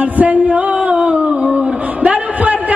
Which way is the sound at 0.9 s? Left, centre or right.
Right.